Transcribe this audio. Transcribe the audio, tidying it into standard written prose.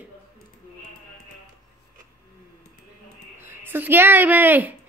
Stop scaring me!